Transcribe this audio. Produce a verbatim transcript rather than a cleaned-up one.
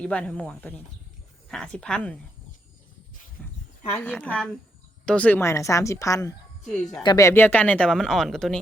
อยู่บ้านห้วยม่วงตัวนี้ ห้าสิบพัน ห้าสิบพัน ตัวซื้อใหม่น่ะสามสิบพัน ซื้อซะ กับแบบเดียวกันเนี่ยแต่ว่ามันอ่อนกว่าตัวนี้